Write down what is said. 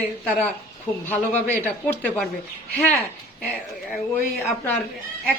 তারা খুব ভালোভাবে এটা করতে পারবে। হ্যাঁ, ওই আপনার।